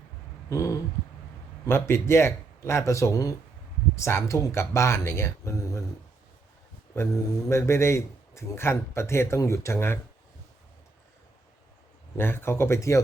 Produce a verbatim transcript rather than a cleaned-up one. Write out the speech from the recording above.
อืม มาปิดแยกราชประสงค์ สามทุ่มกลับบ้านอย่างเงี้ยมันมัน มันไม่ไม่ได้ถึงขั้นประเทศต้องหยุดชะงัก นะเขาก็ไปเที่ยว